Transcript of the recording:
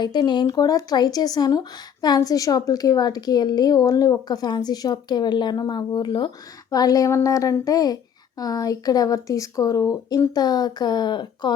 అయితే నేను కూడా ట్రై చేశాను ఫ్యాన్సీ షాపులకి వాటికి వెళ్ళి. ఓన్లీ ఒక్క ఫ్యాన్సీ షాప్కే వెళ్ళాను మా ఊర్లో. వాళ్ళు ఏమన్నారంటే, ఇక్కడ ఎవరు తీసుకోరు, ఇంత.